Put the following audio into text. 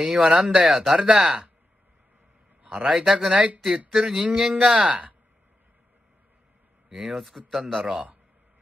因はなんだよ、誰だ。払いたくないって言ってる人間が、原因を作ったんだろう。